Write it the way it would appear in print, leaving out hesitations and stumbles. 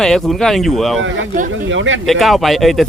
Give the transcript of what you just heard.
09ยังอยู่เอา ยังอยู่ยังเหนียวแน่น แต่9ไปเอ้ยแต่